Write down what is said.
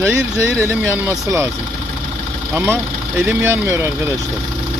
Cayır cayır elim yanması lazım. Ama elim yanmıyor arkadaşlar.